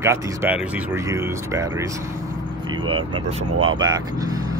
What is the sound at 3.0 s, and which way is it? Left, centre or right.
Speech, right.